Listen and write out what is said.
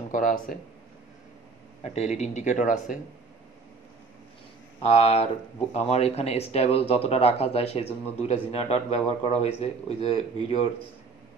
করা আছে, একটা এলইডি ইন্ডিকেটর আছে। আর আমার এখানে স্টেবল যতটা রাখা যায় সেজন্য দুইটা জেনারেটর ব্যবহার করা হয়েছে। ওই যে ভিডিওর।